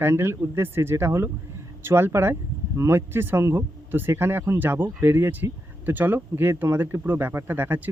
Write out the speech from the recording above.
প্যান্ডেলের উদ্দেশ্যে, যেটা হলো চোয়ালপাড়ায় মৈত্রী সংঘ। তো সেখানে এখন যাব, বেরিয়েছি। তো চলো গিয়ে তোমাদেরকে পুরো ব্যাপারটা দেখাচ্ছি।